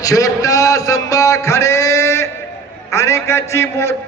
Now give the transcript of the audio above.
छोटा संभा खाडे अनेकाची.